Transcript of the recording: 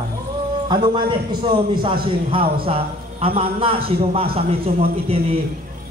Anu maydih kisu misasing haw sa, amana siduma sa micumud itini.